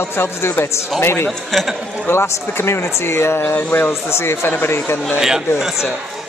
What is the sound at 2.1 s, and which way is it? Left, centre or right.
Speech, left.